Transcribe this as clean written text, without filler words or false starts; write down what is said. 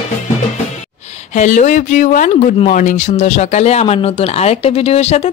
Hello everyone, good morning. সুন্দর সকালে আমার নতুন আরেকটা ভিডিওর সাথে।